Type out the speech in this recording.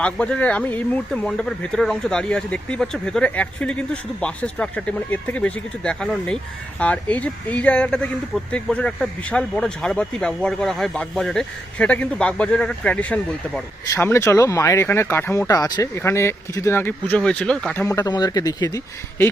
বাগবাজারে আমি এই মুহূর্তে মণ্ডপের ভেতরের অংশ দাঁড়িয়ে আছি, দেখতেই পাচ্ছ ভেতরে অ্যাকচুয়ালি কিন্তু শুধু বাঁশের স্ট্রাকচারটি, মানে এর থেকে বেশি কিছু দেখানোর নেই। আর এই যে এই জায়গাটাতে কিন্তু প্রত্যেক বছর একটা বিশাল বড় ঝাড়বাতি ব্যবহার করা হয় বাগবাজারে, সেটা কিন্তু বাগবাজারের একটা ট্র্যাডিশন বলতে পারো। সামনে চলো, মায়ের এখানে কাঠামোটা আছে, এখানে কিছুদিন আগে পুজো হয়েছিল, কাঠামোটা তোমাদেরকে দেখিয়ে দিই। এই